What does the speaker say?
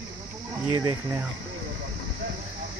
ये देख लें आप।